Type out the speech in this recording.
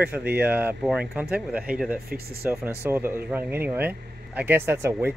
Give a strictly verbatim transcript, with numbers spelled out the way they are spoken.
For the uh, boring content with a heater that fixed itself and a saw that was running anyway. I guess that's a week.